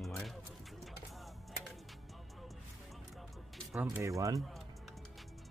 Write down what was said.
Wire from A1.